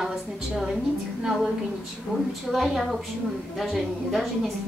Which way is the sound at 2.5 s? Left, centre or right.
Centre.